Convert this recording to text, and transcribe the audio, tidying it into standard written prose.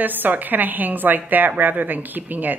So it kind of hangs like that rather than keeping it